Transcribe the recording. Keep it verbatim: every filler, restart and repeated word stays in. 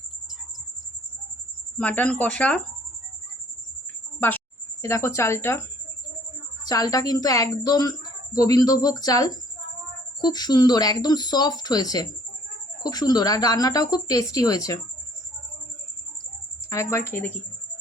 Mutton কষা। বাস, এ দেখো চালটা, চালটা কিন্তু একদম গোবিন্দভোগ চাল, খুব সুন্দর, একদম সফট হয়েছে, খুব সুন্দর। আর রান্নাটাও খুব টেস্টি হয়েছে। আরেকবার খেয়ে দেখি।